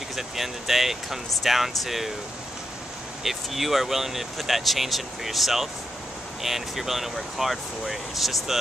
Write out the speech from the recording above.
Because at the end of the day, it comes down to if you are willing to put that change in for yourself, and if you're willing to work hard for it. It's just the